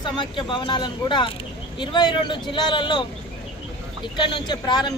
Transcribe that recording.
సమాఖ్య భవనాలను కూడా 22 జిల్లాలలో ఇక్కడ నుంచే.